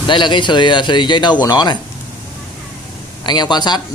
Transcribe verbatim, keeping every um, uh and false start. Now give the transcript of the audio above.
Đây là cái sợi sợi dây nâu của nó này. Anh em quan sát.